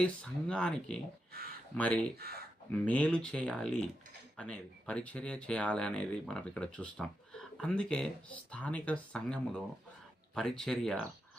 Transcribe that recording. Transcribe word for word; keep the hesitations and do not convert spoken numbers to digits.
సంఘానికి మరి మేలు చేయాలి అనేది, పరిచర్య చేయాలి అనేది మనం ఇక్కడ చూస్తాం. అందుకే స్థానిక సంఘములో పరిచర్య.